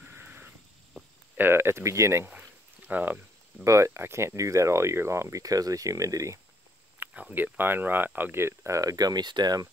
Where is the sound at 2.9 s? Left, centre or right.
Right.